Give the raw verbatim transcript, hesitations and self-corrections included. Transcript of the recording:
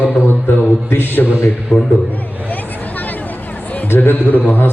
ಅನ್ನುವಂಥ ಉದ್ದೇಶವನ್ನು ಇಟ್ಕೊಂಡು ಜಗದ್ಗುರು ಮಹಾ.